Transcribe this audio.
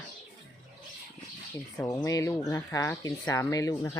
กินสองแม่ลูกนะคะ กินสามแม่ลูกนะคะ